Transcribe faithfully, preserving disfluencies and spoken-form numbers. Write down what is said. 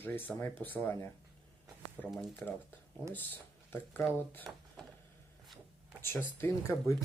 Вже і саме посилання про Майнкрафт. Ось така от частинка битви.